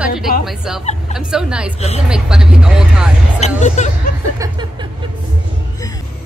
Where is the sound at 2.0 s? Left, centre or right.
Centre.